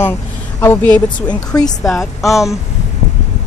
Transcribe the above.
I will be able to increase that.